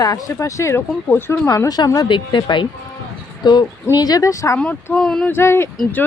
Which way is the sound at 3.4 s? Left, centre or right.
Left.